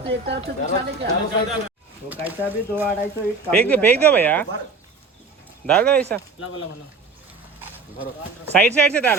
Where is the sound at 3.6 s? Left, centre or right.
Centre.